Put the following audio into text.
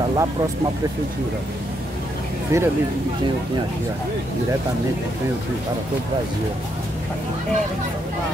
Lá próximo à prefeitura. Feira Livre de Canhotinho aqui, ó. Diretamente de Canhotinho para todo o Brasil.